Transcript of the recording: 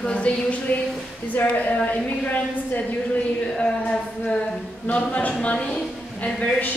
Because they usually, these are immigrants that usually have not much money and very